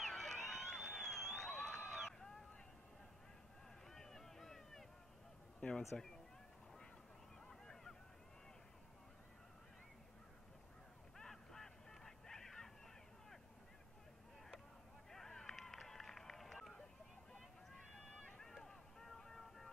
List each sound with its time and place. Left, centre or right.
0.0 s a sound: centre
3.9 s a sound: centre
5.9 s speech: left
7.4 s honk: centre
11.1 s honk: centre
15.0 s run: centre
17.9 s music: centre